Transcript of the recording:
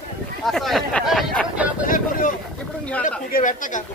असं आहे. इकडून घ्या आता, इकडून घ्या आता. फुगे भेटता का?